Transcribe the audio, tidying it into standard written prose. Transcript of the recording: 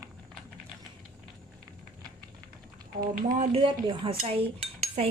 พอหม้อเดือดเดี๋ยวเฮาใส่